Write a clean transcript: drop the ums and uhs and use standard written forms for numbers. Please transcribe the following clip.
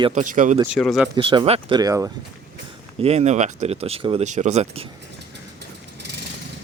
Є точка видачі розетки ще в Векторі, але є і не в Векторі точка видачі розетки.